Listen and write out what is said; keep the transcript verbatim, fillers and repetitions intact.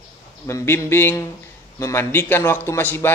Membimbing, memandikan waktu masih bayi.